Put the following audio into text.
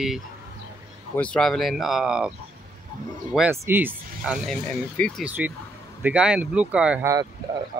Was traveling west east and in 50th Street. The guy in the blue car had a